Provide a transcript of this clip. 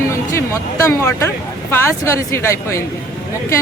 నుంచి మొత్తం వాటర్ ఫాస్ట్గా రిసీడ్ అయిపోయింది. ముఖ్యంగా.